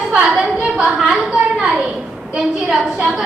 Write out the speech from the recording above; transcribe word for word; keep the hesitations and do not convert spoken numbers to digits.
स्वातंत्र्य बहाल करणारे, त्यांची रक्षा.